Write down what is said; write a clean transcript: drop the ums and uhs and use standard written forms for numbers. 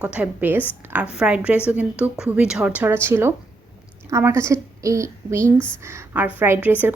কথায় বেস্ট। আর ফ্রাইড রাইসও কিন্তু খুবই ঝরঝরা ছিল। আমার কাছে এই উইংস আর ফ্রাইড রাইসের।